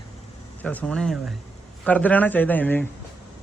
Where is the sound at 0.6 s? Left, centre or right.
Centre.